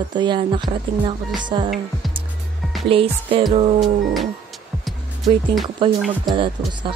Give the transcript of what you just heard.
Ito yan, nakarating na ako sa place pero waiting ko pa yung magtatattoo sa